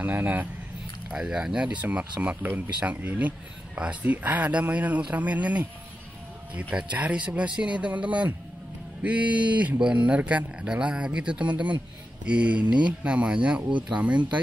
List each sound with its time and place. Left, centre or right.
0.0 s speech: right
1.1 s speech: centre
6.7 s speech: centre